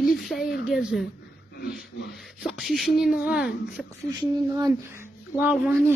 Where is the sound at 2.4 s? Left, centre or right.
Centre.